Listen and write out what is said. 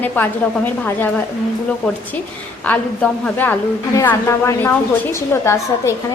5 রকমের ভাজাগুলো করছি। আলুর দম হবে, আলু এখানে রান্না বান্নাও হচ্ছিল, তার সাথে এখানে।